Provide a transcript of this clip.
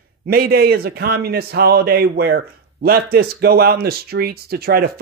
May Day is a communist holiday where leftists go out in the streets to try to